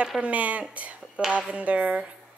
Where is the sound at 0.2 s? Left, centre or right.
Right.